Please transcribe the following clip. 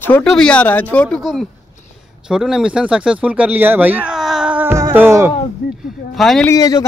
छोटू भी आ रहा है, छोटू ने मिशन सक्सेसफुल कर लिया है भाई। तो फाइनली ये जो।